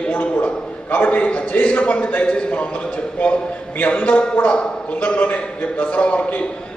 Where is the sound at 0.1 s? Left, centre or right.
Left.